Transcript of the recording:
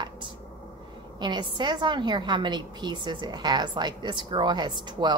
And it says on here how many pieces it has. Like this girl has 12.